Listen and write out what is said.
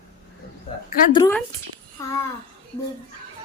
કા ધ્રુવંત? હા.